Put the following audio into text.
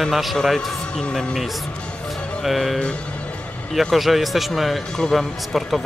Nasz rajd w innym miejscu. Jako że jesteśmy klubem sportowym.